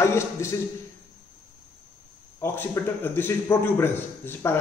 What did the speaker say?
Highest, this is occipital, this is protuberance, this is